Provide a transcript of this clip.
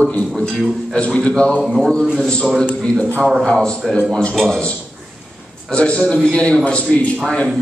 Working with you as we develop northern Minnesota to be the powerhouse that it once was. As I said in the beginning of my speech, I am